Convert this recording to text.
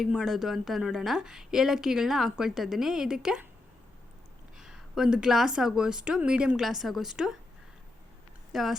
ಹೇಗೆ ಮಾಡೋದು ಅಂತ ನೋಡೋಣ. ಏಲಕ್ಕಿಗಳನ್ನ ಹಾಕ್ಕೊಳ್ತಾ ಇದ್ದೀನಿ. ಇದಕ್ಕೆ ಒಂದು ಗ್ಲಾಸ್ ಆಗುವಷ್ಟು, ಮೀಡಿಯಮ್ ಗ್ಲಾಸ್ ಆಗುವಷ್ಟು.